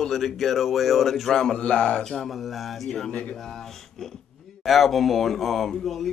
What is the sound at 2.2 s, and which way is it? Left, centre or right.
Speech, centre.